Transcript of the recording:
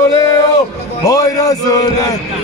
Leo, hajrá zöldek!